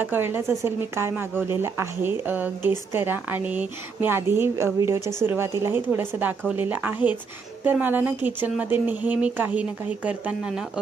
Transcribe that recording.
कळलंच असेल मी काय मागवलेलं आहे, गेस करा. आणि मी आधीही व्हिडिओच्या सुरुवातीलाही थोडंसं दाखवलेलं आहेच. तर मला ना किचनमध्ये नेहमी काही ना काही करताना ना.